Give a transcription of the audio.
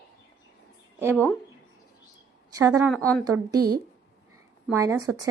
এবং সাধারণ অন্তর ডি মাইনাস হচ্ছে।